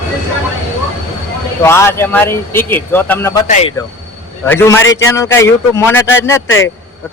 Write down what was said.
તો આ છે મારી ટિકિટ, જો તમને બતાવી દઉં. હજુ મારી ચેનલ કઈ યુટ્યુબ મોનેટાઈઝ નથી થઈ. તો.